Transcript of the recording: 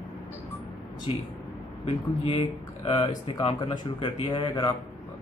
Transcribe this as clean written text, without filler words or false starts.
जी बिल्कुल, ये इसने काम करना शुरू कर दिया है। अगर आप